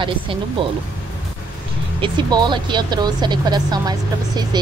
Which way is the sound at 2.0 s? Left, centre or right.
Centre.